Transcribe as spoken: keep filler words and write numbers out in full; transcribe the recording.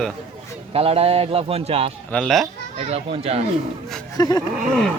কালাটা এক লাখ পঞ্চাশ। লালটা এক লাখ পঞ্চাশ।